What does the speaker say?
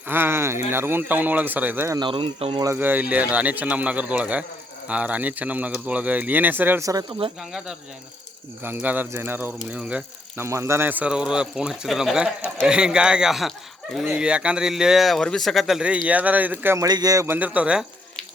ಹಾಂ, ಇಲ್ಲಿ ನರಗುಂದ ಟೌನ್ ಒಳಗೆ ಸರ್ ಇದು. ನರಗುಂದ ಟೌನ್ ಒಳಗೆ ಇಲ್ಲಿ ರಾಣಿ ಚೆನ್ನಮ್ಮ ನಗರದೊಳಗೆ, ಆ ರಾಣಿ ಚೆನ್ನಮ್ಮ ನಗರದೊಳಗೆ ಇಲ್ಲಿ ಏನು ಹೆಸರು ಹೇಳಿ ಸರ್ ತಮ್ಮದು? ಗಂಗಾಧರ್ ಜೈನ. ಗಂಗಾಧರ್ ಜೈನರ್ ಅವ್ರ ಮನೆ ಹಂಗೆ ನಮ್ಮ ಅಂದಾನೆ ಸರ್ ಅವರು ಫೋನ್ ಹಚ್ಚಿದ್ರು ನಮ್ಗೆ. ಹಿಂಗಾಗಿ ಈಗ ಯಾಕಂದ್ರೆ ಇಲ್ಲಿ ಹೊರಬಿಸಕತ್ತಲ್ರಿ, ಯಾವ್ದಾರ ಇದಕ್ಕೆ ಮಳಿಗೆ ಬಂದಿರ್ತಾವ್ರೆ.